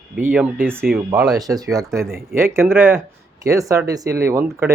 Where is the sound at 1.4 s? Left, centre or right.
Centre.